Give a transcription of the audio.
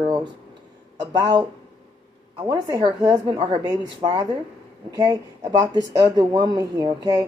Girls about, I want to say her husband or her baby's father, okay, about this other woman here, okay.